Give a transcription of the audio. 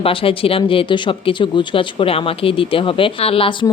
বাসায় ছিলাম, যেহেতু সবকিছু গুছগাছ করে আমাকেই দিতে হবে। আর লাস্ট।